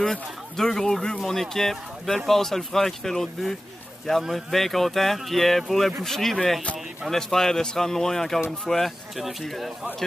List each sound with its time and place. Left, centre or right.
0.0 s speech: centre